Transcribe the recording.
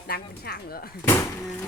ดังเป็นช่างเหรอ